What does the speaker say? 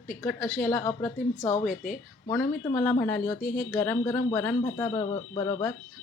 तिखट अशी याला अप्रतिम चव येते. म्हणून मी तुम्हाला म्हणाली होती, हे गरम गरम वरण भाताबरोबर.